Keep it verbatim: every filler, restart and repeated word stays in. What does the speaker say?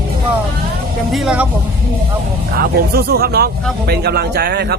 ก็เต็มที่แล้วครับผมครับผม ครับผมสู้ๆครับน้อง ครับผม เป็นกำลังใจให้ครับ